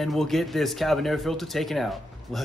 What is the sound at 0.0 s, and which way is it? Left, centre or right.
Speech, centre.